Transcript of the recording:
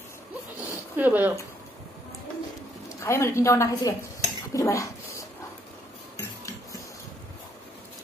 पिरो भयो। खाएँ मैले तिनवटा अन्डा खाइसकेँ, पिरो भयो।